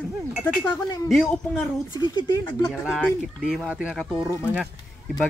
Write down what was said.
At ati ko ako na. Di off nga rod. Sige kitin, ag-vlog ta kitin. Yalakit di maati nga katuro mga iba.